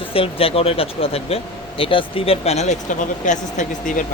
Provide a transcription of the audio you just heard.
Self জ্যাকআউটের কাজ করা থাকবে। এটা স্লিভের প্যানেল, এক্সট্রাভাবে প্যাসেজ থাকবে স্লিভের।